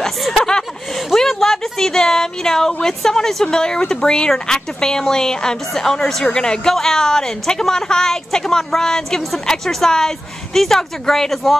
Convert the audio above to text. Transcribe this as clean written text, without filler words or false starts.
us. We would love to see them, you know, with someone who's familiar with the breed or an active family, just the owners who are going to go out and take them on hikes, take them on runs, give them some exercise. These dogs are great as long